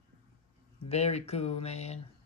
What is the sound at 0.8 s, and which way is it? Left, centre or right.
Speech, centre.